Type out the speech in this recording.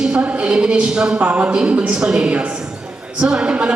For elimination of poverty in municipal areas. So అంటే మన